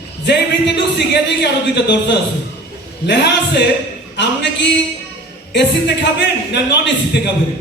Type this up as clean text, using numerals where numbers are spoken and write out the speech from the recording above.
যেই ভিতরে ঢুকছি গিয়ে দেখি আরো দুইটা দরজা আছে, লেখা আছে আপনি কি এসিতে খাবেন না নন এসিতে খাবেন।